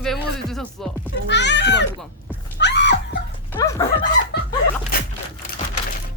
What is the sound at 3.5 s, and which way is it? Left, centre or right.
Speech, centre.